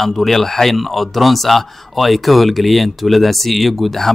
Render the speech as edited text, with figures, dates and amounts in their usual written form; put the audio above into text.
Aan duuliyo lahayn oo drones ah oo ay ka howlgeliyeen tuuladaasi iyo guud ahaan.